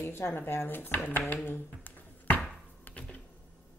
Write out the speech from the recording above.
You're trying to balance your money.